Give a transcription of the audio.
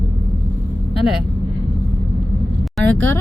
അല്ലേ? മഴക്കാറ്.